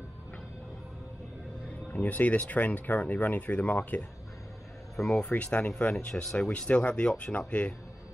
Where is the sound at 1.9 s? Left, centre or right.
Left.